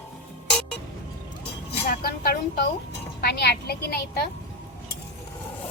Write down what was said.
झाकण काढून पाहू पाणी आटलं की नाही तर.